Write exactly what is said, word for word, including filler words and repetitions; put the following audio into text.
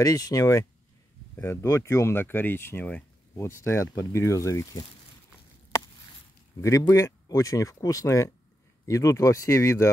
Коричневой до темно-коричневой. Вот стоят подберезовики. Грибы очень вкусные, идут во все виды.